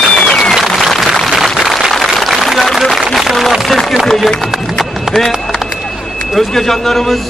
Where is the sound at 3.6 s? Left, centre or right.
Centre.